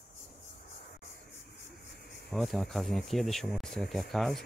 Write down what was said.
Ó, tem uma casinha aqui, deixa eu mostrar aqui a casa.